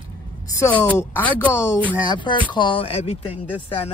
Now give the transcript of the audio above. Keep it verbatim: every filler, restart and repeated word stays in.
So I go have her call everything, this, that, and